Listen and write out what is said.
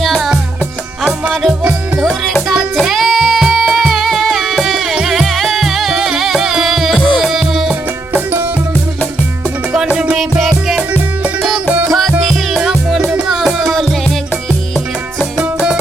আমার বন্ধুর কাছে। কোন বিবেকে দুঃখ দিল মন বলে কি আছে?